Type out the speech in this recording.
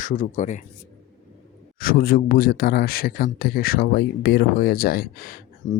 শুরু করে। সুযোগ বুঝে তারা সেখান থেকে সবাই বের হয়ে যায়।